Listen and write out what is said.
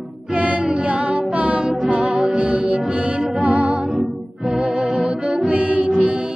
天涯芳草丽天湾，孤独归。